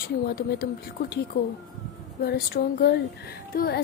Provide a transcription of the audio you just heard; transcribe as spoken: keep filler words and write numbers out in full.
नहीं हुआ तुम्हें, तुम बिल्कुल ठीक हो, you are a strong girl. तो।